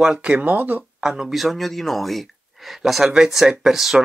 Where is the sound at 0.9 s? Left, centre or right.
Centre.